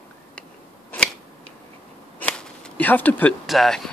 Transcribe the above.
You have to put